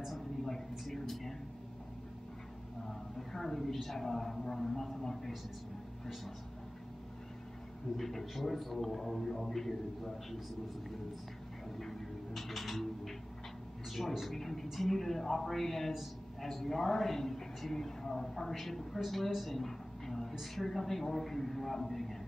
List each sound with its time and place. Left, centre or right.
0.9 s a sound: centre
2.8 s a man's voice: centre
8.0 s a man's voice: centre
11.8 s music: centre
13.8 s a man's voice: centre
15.9 s a sound: centre
16.4 s a man's voice: centre